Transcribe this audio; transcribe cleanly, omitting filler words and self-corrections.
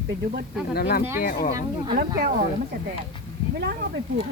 เป็นอยู่เบิดปี แล้วลำแก้ออก เริ่มแก้ออกแล้วมันจะแตก เวลาเราไปปลูก